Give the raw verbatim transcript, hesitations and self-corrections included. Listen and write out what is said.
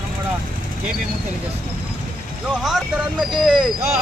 కూడా జేబీఎం తెలియజేస్తున్నాం. జోహార్ అన్నకి.